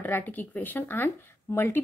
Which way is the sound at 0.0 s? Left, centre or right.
Left.